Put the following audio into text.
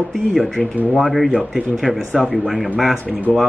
You're drinking water, you're taking care of yourself, you're wearing a mask when you go out.